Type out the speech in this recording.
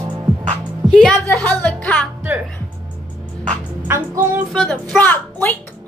He has a helicopter. I'm going for the frog. Wait.